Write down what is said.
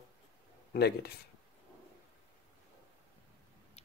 negative.